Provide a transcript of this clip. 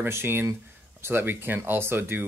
Machine so that we can also do